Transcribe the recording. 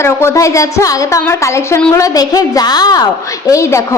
কোথায় যাচ্ছ? আগে তো আমার কালেকশনগুলো দেখে যাও। এই দেখো।